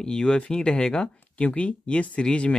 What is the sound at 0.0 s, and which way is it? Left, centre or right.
Speech, centre.